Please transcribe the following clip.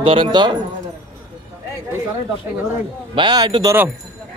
ধরেন তো ভাইয়া, একটু ধরো।